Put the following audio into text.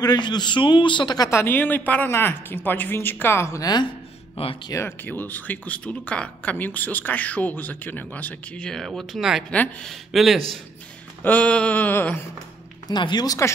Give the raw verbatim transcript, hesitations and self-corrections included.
Grande do Sul, Santa Catarina e Paraná. Quem pode vir de carro, né? Ó, aqui, aqui os ricos tudo ca- caminham com seus cachorros aqui. O negócio aqui já é outro naipe, né? Beleza. Uh, na vila os cachorros.